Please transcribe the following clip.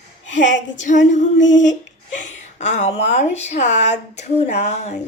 এক জনমে আমার সাধ্য নাই।